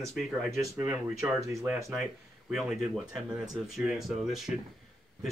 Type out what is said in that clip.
The speaker, I just remember we charged these last night. We only did, what, 10 minutes of shooting, so this should.